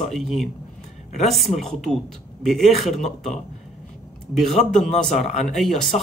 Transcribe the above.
رسم الخطوط بآخر نقطة بغض النظر عن أي.